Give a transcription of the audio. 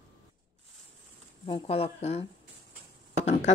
Vão colocando.